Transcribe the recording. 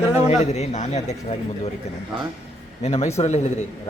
ಹೇಳಿದ್ರಿ, ನಾನೇ ಅಧ್ಯಕ್ಷರಾಗಿ ಮುಂದುವರಿತೇನೆ ಅಂತ. ನಿನ್ನೆ ಮೈಸೂರಲ್ಲಿ ಹೇಳಿದ್ರಿ.